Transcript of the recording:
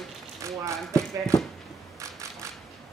One, take back.